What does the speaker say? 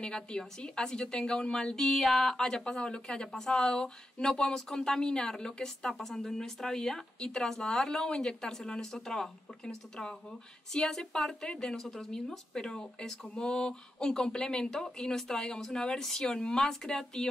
Negativa, ¿sí? Así yo tenga un mal día, haya pasado lo que haya pasado, no podemos contaminar lo que está pasando en nuestra vida y trasladarlo o inyectárselo a nuestro trabajo, porque nuestro trabajo sí hace parte de nosotros mismos, pero es como un complemento y nuestra, digamos, una versión más creativa.